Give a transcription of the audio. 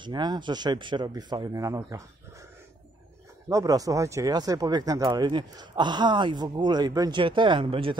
Nie? Że shape się robi fajny na nogach. Dobra, słuchajcie, ja sobie pobiegnę dalej. Nie? Aha, i w ogóle, i będzie ten.